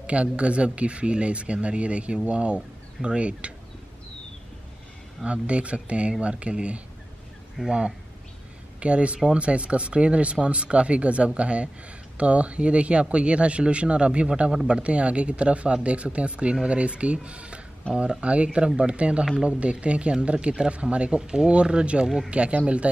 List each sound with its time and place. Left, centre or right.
0.0 s speech: right
5.2 s speech: right
7.6 s speech: centre
8.7 s speech: right